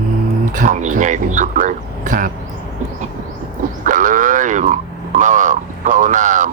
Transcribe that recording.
ม ครับ ห้องนี้ใหญ่ที่สุดเลย ครับ ก็เลยมาภาวนา